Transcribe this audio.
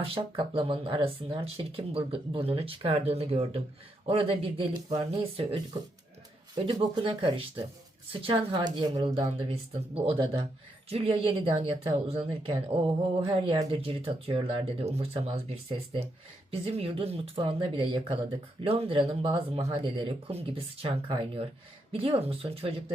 Ahşap kaplamanın arasından çirkin burnunu çıkardığını gördüm. Orada bir delik var. Neyse, ödü bokuna karıştı. Sıçan ha diye mırıldandı Winston. Bu odada. Julia yeniden yatağa uzanırken oho her yerde cirit atıyorlar dedi umursamaz bir sesle. Bizim yurdun mutfağında bile yakaladık. Londra'nın bazı mahalleleri kum gibi sıçan kaynıyor. Biliyor musun çocuklar?